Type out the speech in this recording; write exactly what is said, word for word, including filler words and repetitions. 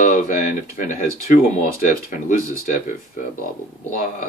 And if defender has two or more steps, defender loses a step. If uh, blah, blah, blah, blah.